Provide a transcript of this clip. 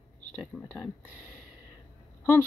Just checking my time.